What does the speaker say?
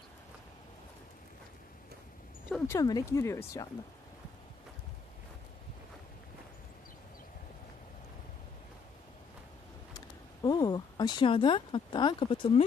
Çok çömelek yürüyoruz şu anda. Oo, aşağıda hatta kapatılmış.